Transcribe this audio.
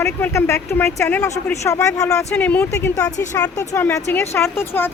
Welcome back to my channel. আশা করি সবাই ভালো আছেন। এই মুহূর্তে কিন্তু আছি সার্থ ছোঁয়া ম্যাচিংয়ে। সার্থ ছোঁয়া।